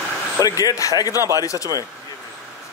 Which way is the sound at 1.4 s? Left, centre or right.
Left.